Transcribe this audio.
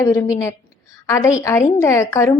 விரும்பினர். அதை அறிந்த.